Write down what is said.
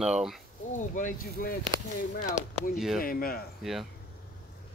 Oh, but ain't you glad you came out when you came out? Yeah.